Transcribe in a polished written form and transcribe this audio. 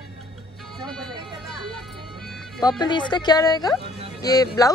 Purple इसका क्या रहेगा? ये ब्लाउज।